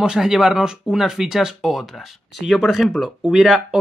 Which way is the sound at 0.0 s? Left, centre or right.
Centre.